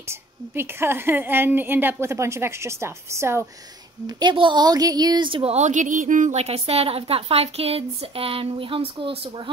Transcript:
Because and end up with a bunch of extra stuff. So it will all get used. It will all get eaten. Like I said, I've got 5 kids and we homeschool, so we're home.